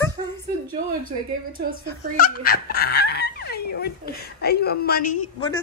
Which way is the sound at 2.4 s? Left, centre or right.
Left.